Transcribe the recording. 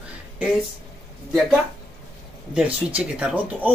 Es de acá, del switch que está roto.